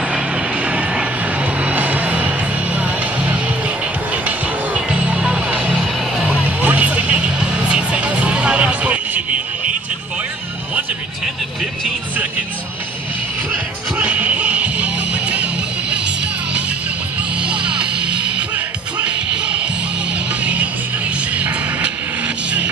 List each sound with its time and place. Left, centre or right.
0.7 s music: centre
4.7 s music: centre
13.9 s music: centre
17.4 s music: centre
21.4 s music: centre